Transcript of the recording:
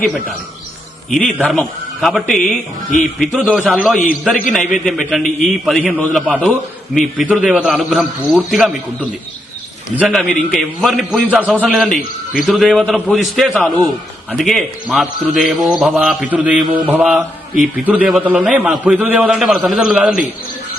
పెట్టాలి. ఇది ధర్మం. కాబట్టి ఈ పితృదోషాల్లో ఈ ఇద్దరికి నైవేద్యం పెట్టండి. ఈ 15 రోజుల పాటు మీ పితృదేవతల అనుగ్రహం పూర్తిగా మీకు ఉంటుంది. నిజంగా మీరు ఇంకా ఎవరిని పూజించాల్సిన అవసరం లేదండి. పితృదేవతలు పూజిస్తే చాలు. అందుకే మాతృదేవో భవ పితృదేవో భవ. ఈ పితృదేవతలోనే మన పితృదేవతలు అంటే మన తల్లిదండ్రులు కాదండి.